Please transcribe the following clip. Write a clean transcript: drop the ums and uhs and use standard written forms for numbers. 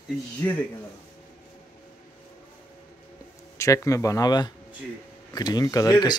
ये देखें जरा। चेक में बना हुआ है जी, ग्रीन कलर के।